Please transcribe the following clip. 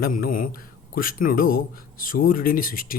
కృష్ణుడు సూర్యుడిని సృష్టించాడు.